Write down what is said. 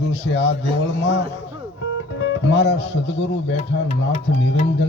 છે આ દેવળમાં મારા સદગુરુ બેઠા નાથ નિરંજન.